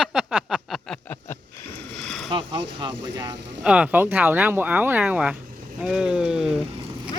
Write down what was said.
ของเฒ่าบ่อยาก เออ ของเฒ่านางบ่เอานางว่ะ เออ